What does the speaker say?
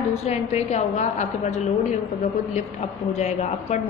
दूसरे एंड पे क्या होगा, आपके पास जो लोड है वो खुद ब खुद लिफ्ट अप हो जाएगा, अपवर्ड।